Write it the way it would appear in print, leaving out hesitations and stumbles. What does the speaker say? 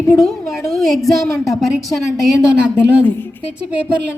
ఇప్పుడు వాడు ఎగ్జామ్ అంట, పరీక్ష అంట, ఏందో నాకు తెలియదు. తెచ్చి పేపర్లను.